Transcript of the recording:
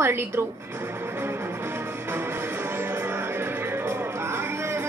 ಮರಳಿದ್ರು.